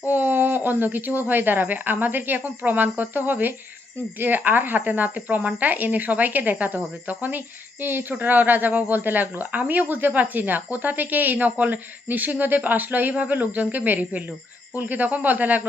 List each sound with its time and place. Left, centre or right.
0.0 s speech: right